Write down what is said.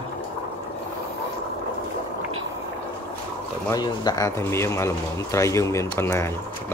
តមកយើងដាក់អាថេមៀមកល្មមត្រីយើងមានប៉ុណ្ណា។